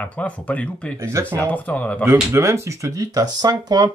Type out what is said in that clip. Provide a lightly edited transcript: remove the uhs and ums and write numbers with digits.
Un point, faut pas les louper. Exactement. C'est important dans la partie. De même, si je te dis, tu as 5 points.